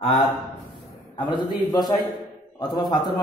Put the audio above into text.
আর আমরা যদি ইট বসাই অথবা পাথর।